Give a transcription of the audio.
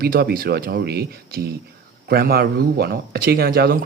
ပြီးသွားပြီဆိုတော့ကျွန်တော်တို့တွေဒီ grammar rule ပေါ့နော်အခြေခံအကျဆုံး။